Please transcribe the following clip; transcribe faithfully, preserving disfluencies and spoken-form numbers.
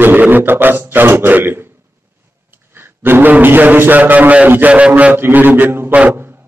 અને તપાસ ચાલુ કરેલી. દરમિયાન બીજા દિવસે આ કામના ઈજા પામનાર ત્રિવેણીબેનનું પણ.